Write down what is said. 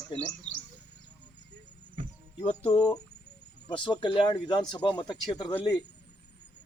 ಇವತ್ತು ಬಸವ ಕಲ್ಯಾಣ ವಿಧಾನಸಭಾ ಮತಕ್ಷೇತ್ರದಲ್ಲಿ.